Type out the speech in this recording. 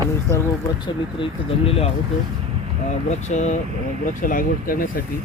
आणि सर्व वृक्षमित्र इथं जमलेले आहोत वृक्ष लागवड करण्यासाठी.